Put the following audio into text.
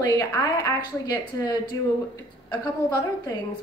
I actually get to do a couple of other things.